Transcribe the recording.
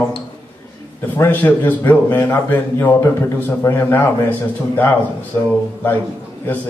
The friendship just built, man. I've been, you know, I've been producing for him now, man, since 2000. So, like, it's